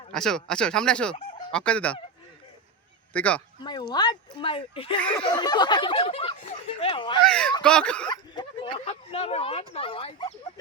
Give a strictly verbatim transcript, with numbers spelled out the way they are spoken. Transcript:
আসো আসো, সামনে আসো, অক্কাতে দাও, তুই ক। My what my ক।